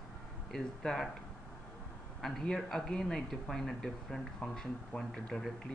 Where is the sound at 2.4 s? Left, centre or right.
Centre.